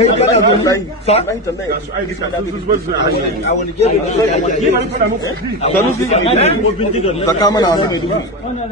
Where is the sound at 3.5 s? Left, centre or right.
Left.